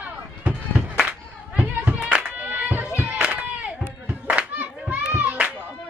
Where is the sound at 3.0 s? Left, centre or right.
Right.